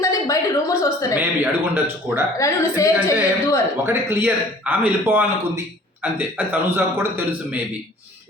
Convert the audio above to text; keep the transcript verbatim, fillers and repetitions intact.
బయట రూమర్స్ వస్తున్నాయి. మేబీ అడుగుండొచ్చు కూడా. నన్ను సేవ్ ఎందుకంటే చేయొద్దు అని. ఒకటి క్లియర్, ఆమె వెళ్ళిపోవాలనుకుంది అంతే. అది తనుజాకు కూడా తెలుసు మేబీ.